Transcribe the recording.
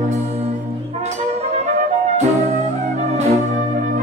(no speech)